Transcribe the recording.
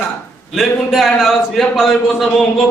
లేకుంటే ఆయన సీఎం పదవి కోసము ఇంకో.